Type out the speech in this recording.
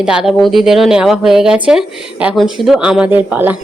দাদা বৌদিদেরও নেওয়া হয়ে গেছে, এখন শুধু আমাদের পালা।